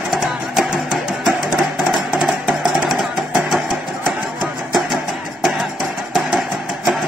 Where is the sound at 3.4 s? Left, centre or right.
Centre.